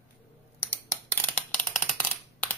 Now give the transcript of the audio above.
(no speech)